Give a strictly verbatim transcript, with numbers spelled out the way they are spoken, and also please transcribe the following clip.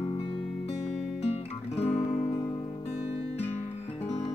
(no speech)